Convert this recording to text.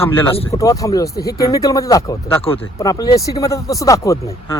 थांबलेला असतो. आणि फुटवा थांबलेला असतो. हे केमिकलमध्ये दाखवतं. दाखवतोय. पण आपल्याला एसिड मध्ये तसं दाखवत नाही.